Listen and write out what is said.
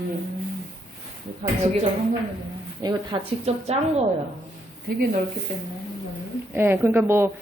다 여기가 직접 현관이구나. 이거 다 직접 짠 거예요. 되게 넓게 뺐네, 현관을. 예, 그러니까 뭐.